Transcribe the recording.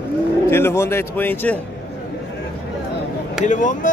Telefonda aytib qo'yingchi. Telefonmi?